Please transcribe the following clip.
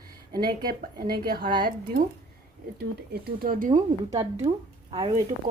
এনেকৈ এনেকৈ শৰাইত দিওঁ, এইটোতো দিওঁ, দুটাত দিওঁ আৰু এইটো।